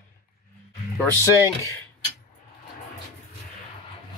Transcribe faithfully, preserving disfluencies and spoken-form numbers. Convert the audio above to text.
Your sink.